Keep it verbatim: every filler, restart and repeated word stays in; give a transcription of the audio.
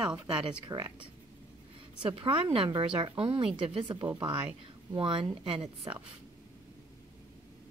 That is correct. So prime numbers are only divisible by one and itself.